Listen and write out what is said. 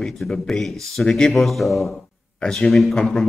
To the base. So they give us assuming compromise.